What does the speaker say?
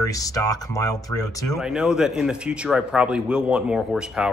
Stock mild 302. I know that in the future I probably will want more horsepower.